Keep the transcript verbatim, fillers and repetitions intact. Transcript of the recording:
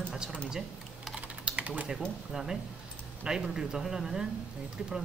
나처럼 이제 요게 되고, 그 다음에 live reload 하려면은 여기 prefer.